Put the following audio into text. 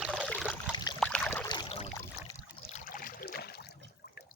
(no speech)